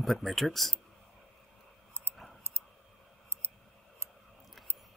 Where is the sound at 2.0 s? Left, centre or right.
Right.